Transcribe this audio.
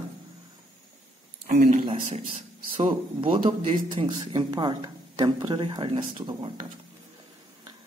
Mineral acids. So both of these things impart temporary hardness to the water.